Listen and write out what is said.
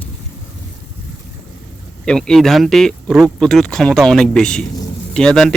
এবং এই ধানটি রোগ প্রতিরোধ ক্ষমতা অনেক বেশি। টিয়া ধানটি।